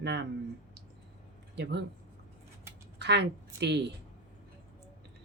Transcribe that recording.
นำ อย่าเพิ่ง ข้างตี